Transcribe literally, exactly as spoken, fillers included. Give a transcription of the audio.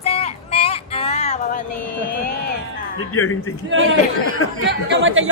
แจ๊ะแมะอ่าประมาณนี้ค่ะ นิดเดียวจริง กำลังจะ